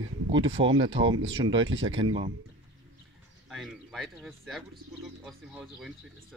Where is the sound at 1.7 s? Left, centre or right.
Right.